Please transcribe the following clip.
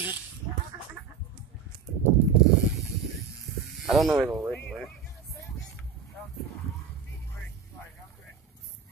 I don't know where the lid went.